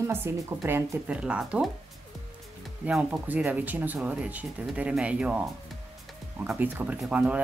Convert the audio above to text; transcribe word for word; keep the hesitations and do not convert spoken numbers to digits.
Ma semicoprente perlato. Vediamo un po' così da vicino se lo riuscite a vedere meglio. Non capisco perché quando lo